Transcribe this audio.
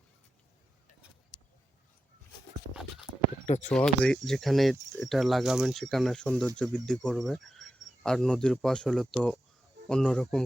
একটা ছোঁয়া, যেখানে এটা লাগাবেন সেখানে সৌন্দর্য বৃদ্ধি করবে। আর নদীর পাশ হলে তো অন্যরকম।